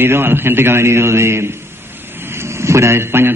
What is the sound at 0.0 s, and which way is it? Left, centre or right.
A man's voice, right.